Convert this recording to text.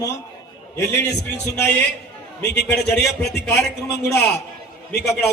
LED screens ఉన్నాయి. మీకు ఇక్కడ జరిగే ప్రతి కార్యక్రమం కూడా మీకు అక్కడ.